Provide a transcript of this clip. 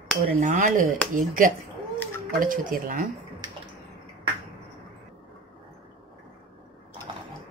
ஒரு 4 எக்கை உடச்சி ஊற்றிடலாம்.